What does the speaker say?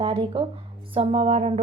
తారీఖు సోమవారం.